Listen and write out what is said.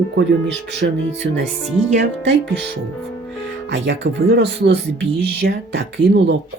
Куколю між пшеницю насіяв та й пішов. А як виросло збіжжя та кинуло.